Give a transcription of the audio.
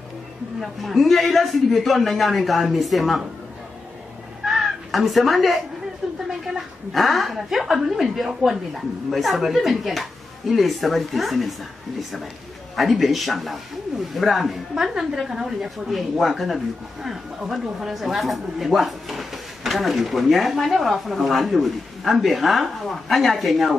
N ɲɛ i la Sidibe tɔ na ɲa min kan, a misɛnman. A misɛnman dɛ. N tɛ mɛn kɛla. Han? Fewu, a donni mɛn bɛɛ kɔ de la. N ba, i sabari. N tɛ mɛn kɛla. Ile sabari ten sɛnɛ sa, ile sabari. A di bɛn, inchallah. I bara mɛn. Ba, n nan tɛrɛ kana o le ɲɛfɔ de ye. Wa, kana don i kɔ. O ba don fana sa, o y'a ta problème. Wa, kana don i kɔ ɲɛ. Ma ne bara fɔlɔ. Awa, ale o di. An bɛn han? An y'a kɛ ɲa o.